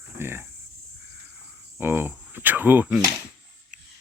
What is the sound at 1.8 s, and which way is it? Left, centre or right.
Speech, right.